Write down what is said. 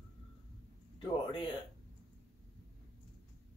Det var det.